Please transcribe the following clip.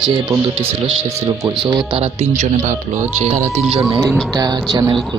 যে বন্ধুটি ছিল সে ছিল গরিব। তো তারা তিনজনে ভাবলো যে তারা তিনজনে তিনটা চ্যানেল।